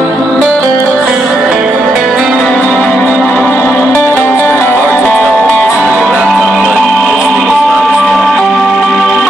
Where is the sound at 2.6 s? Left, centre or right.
Left.